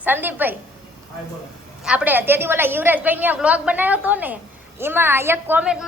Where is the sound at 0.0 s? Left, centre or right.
Centre.